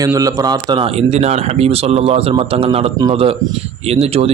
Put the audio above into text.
എന്നുള്ള പ്രാർത്ഥന എന്തിനാണ് ഹബീബ് സല്ലല്ലാഹു അലൈഹി വസല്ലം തങ്ങൾ നടത്തുന്നത് എന്ന്.